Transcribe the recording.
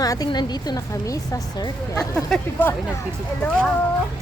Ating nandito na kami sa circle. Hello!